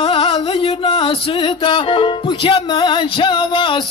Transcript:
Nasıl da bu kemençe havası.